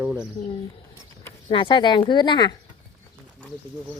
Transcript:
เลย น่าใช้แดงคืนนะฮะ มันจะอยู่